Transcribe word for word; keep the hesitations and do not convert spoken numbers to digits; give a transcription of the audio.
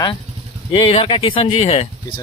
ये इधर का किशन जी है।